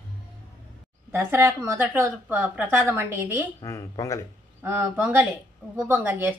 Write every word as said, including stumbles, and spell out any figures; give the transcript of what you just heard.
దసరాకు మొదటి రోజు ప- ప్రసాదం అండి ఇది. ఉమ్, పొంగలి. ఆ, పొంగలి, ఉప్పు పొంగలి చేస్తాం.